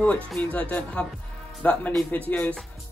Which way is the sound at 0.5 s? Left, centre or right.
Left.